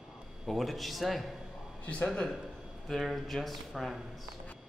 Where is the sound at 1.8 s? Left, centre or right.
Left.